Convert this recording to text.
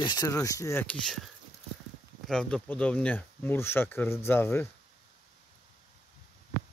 Jeszcze rośnie jakiś prawdopodobnie murszak rdzawy.